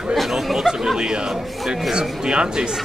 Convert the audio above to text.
And ultimately, because Deonte